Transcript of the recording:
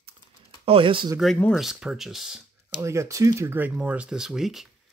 Oh, this is a Greg Morris purchase. I only got two through Greg Morris this week.